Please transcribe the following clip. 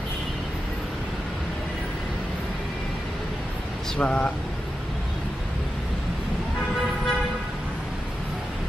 Pak.